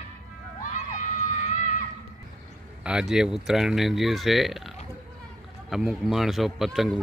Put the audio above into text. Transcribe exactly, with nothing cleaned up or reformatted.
આજે ઉત્તરાયણને દિવસે અમુક માણસો પતંગ.